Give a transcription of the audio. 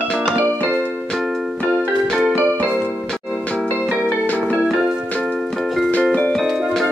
(no speech)